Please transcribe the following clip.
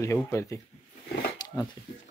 છે ઉપરથી નથી.